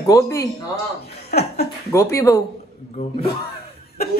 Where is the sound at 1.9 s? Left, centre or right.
Centre.